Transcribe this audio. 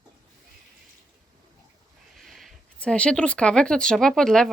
Chce się truskawek, to trzeba podlewać.